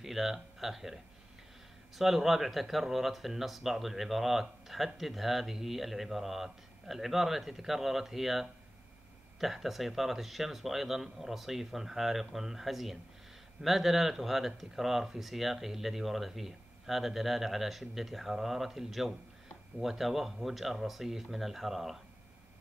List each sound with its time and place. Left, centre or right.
0.0 s speech: centre
2.0 s speech: centre